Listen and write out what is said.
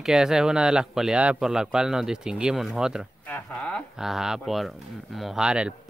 Que esa es una de las cualidades por la cual nos distinguimos nosotros. Ajá. Ajá, por mojar el